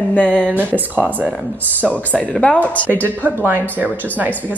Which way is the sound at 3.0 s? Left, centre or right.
Right.